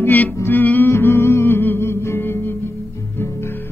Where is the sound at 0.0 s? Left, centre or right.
Left.